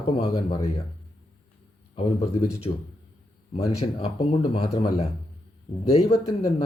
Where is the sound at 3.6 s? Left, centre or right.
Left.